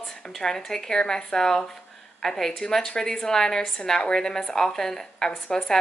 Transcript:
I'm trying to take care of myself. I pay too much for these aligners to not wear them as often. I was supposed to have